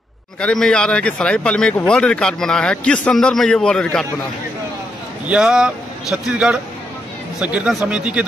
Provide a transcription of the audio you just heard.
जानकारी में ये आ रहा है कि सराईपाली में एक वर्ल्ड रिकॉर्ड बना है, किस संदर्भ में ये वर्ल्ड रिकॉर्ड बना है? यह छत्तीसगढ़ संकीर्तन समिति के